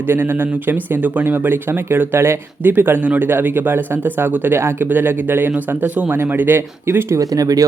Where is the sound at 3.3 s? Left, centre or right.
Right.